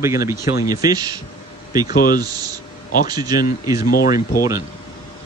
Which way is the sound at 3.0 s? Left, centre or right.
Centre.